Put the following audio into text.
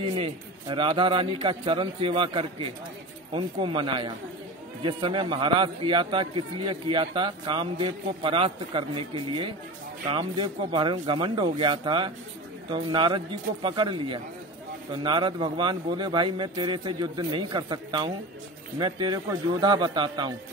ने राधा रानी का चरण सेवा करके उनको मनाया। जिस समय महारास किया था, किस लिए किया था? कामदेव को परास्त करने के लिए। कामदेव को घमंड हो गया था तो नारद जी को पकड़ लिया। तो नारद भगवान बोले, भाई मैं तेरे से युद्ध नहीं कर सकता हूँ, मैं तेरे को योद्धा बताता हूँ।